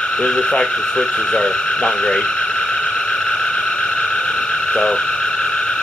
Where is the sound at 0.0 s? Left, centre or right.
Left.